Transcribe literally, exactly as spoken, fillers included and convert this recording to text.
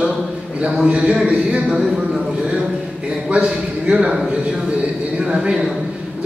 Y las movilizaciones que siguieron también fueron una movilización en la cual se inscribió la movilización de, de Ni Una Menos.